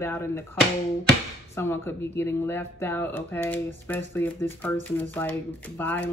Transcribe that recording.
Out in the cold. Someone could be getting left out, okay? Especially if this person is like violent.